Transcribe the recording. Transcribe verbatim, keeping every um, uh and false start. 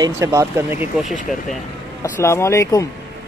इनसे बात करने की कोशिश करते हैं। अस्सलाम वालेकुम।